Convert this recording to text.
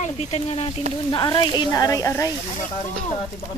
Lapitan nga natin doon. Naaray, ay naaray, aray.